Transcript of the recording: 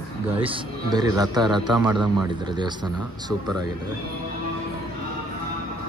Guys, ಬೇರೆ ರಥ ರಥ ಮಾಡ್ದಂಗೆ ಮಾಡಿದ್ದಾರೆ ದೇವಸ್ಥಾನ, ಸೂಪರ್ ಆಗಿದೆ.